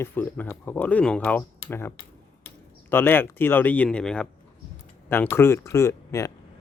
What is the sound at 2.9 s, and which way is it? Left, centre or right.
Speech, centre.